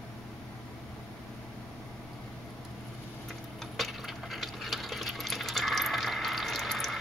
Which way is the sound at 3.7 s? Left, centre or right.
Centre.